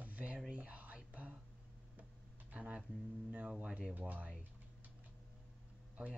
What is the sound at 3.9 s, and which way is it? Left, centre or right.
Speech, right.